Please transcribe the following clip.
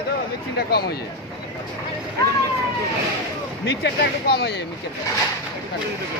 তো মিক্সিংটা কম হয়ে যায়, মিক্সচারটা একটু কম হয়ে যায়, মিক্সচারটা।